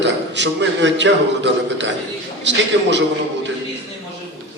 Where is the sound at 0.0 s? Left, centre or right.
Right.